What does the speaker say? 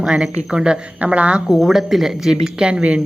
അനക്കിക്കൊണ്ട് നമ്മൾ ആ കൂടത്തിൽ ജപിക്കാൻ വേണ്ടി.